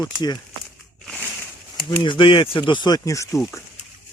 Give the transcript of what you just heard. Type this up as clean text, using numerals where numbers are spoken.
Тут є, мені здається, до сотні штук.